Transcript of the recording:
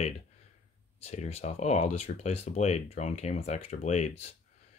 You say to yourself, oh, I'll just replace the blade. Drone came with extra blades.